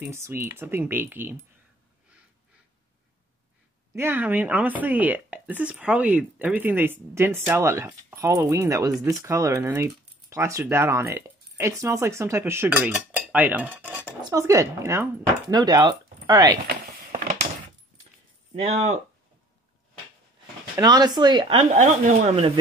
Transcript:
sweet, something baking. Yeah, I mean, honestly, this is probably everything they didn't sell at Halloween that was this color, and then they plastered that on it. It smells like some type of sugary item. It smells good, you know? No doubt. All right. Now, and honestly, I don't know when I'm going to